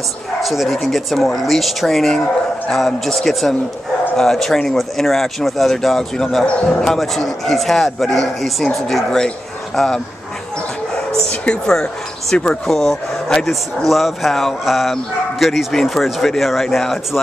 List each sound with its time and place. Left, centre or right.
0.4 s speech: centre
6.4 s a man's voice: left
6.8 s speech: centre
11.4 s speech: centre
13.8 s speech: centre